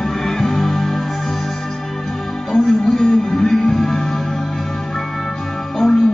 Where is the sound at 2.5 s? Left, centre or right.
Centre.